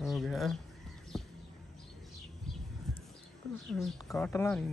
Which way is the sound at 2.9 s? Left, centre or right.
Centre.